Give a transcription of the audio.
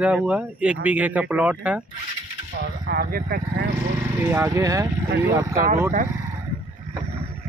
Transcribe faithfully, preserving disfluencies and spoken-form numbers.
हुआ एक बीघे का प्लॉट है और आगे तक है वो, ये आगे है, ये आपका रोड।